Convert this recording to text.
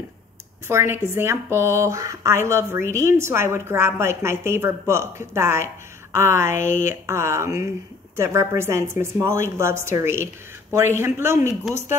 For an example, I love reading, so I would grab like my favorite book that represents Miss Molly loves to read. Por ejemplo, me gusta.